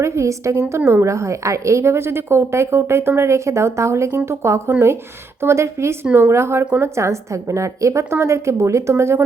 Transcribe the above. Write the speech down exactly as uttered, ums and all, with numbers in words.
ফ্রিজটা কিন্তু নোংরা হয়। আর এইভাবে যদি কৌটায় কৌটায় তোমরা রেখে দাও তাহলে কিন্তু কখনোই তোমাদের ফ্রিজ নোংরা হওয়ার কোনো চান্স থাকবে না। আর এবার তোমাদেরকে বলি, তোমরা যখন